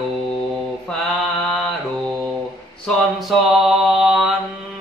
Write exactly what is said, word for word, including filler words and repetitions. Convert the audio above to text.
Đồ pha đồ son son.